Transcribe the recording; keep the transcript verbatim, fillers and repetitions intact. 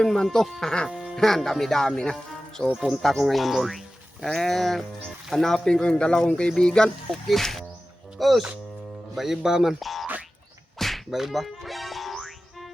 Man to. Ang dami-dami na. So punta ko ngayon doon. Eh, hanapin ko yung dalawang kaibigan. Okay. Os, iba-iba man. Iba-iba.